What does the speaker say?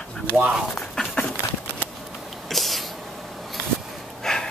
Wow.